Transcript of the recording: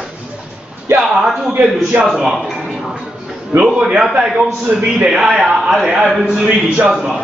要 R2 电阻需要什么？如果你要带公式 V 等于 IR，R 等于 I 分之 V，你需要什么？